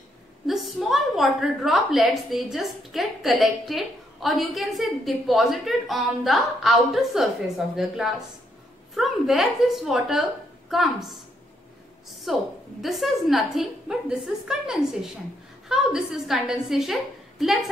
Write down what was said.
The small water droplets, they just get collected, or you can say deposited on the outer surface of the glass. From where this water comes? So this is nothing but this is condensation. How this is condensation? Let's